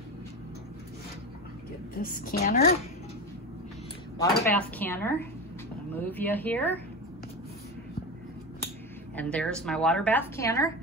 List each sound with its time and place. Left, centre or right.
2.0 s a woman's voice: left
4.2 s speech: centre
9.1 s speech: centre